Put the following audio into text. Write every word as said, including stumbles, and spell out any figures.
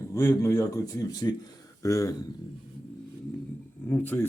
Видно, як оці всі, е, ну, цей.